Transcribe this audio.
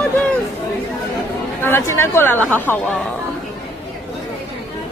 那他今天过来了，好好哦。